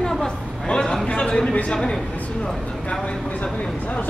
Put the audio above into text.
मलाई त पैसा पनि हुन्छ, सुन्नु, झन् काम गरेको पैसा पनि हुन्छ।